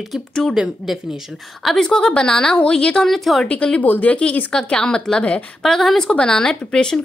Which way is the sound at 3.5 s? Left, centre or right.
Left.